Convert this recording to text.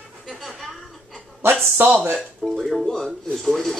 Let's solve it. Player one is going to.